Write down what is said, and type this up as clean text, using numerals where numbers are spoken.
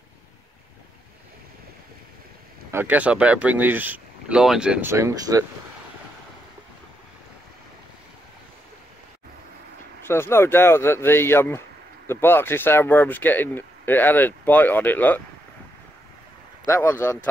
I guess I better bring these lines in soon, because so there's no doubt that the Berkeley sandworm's getting, it had a bite on it, look. That one's untouched.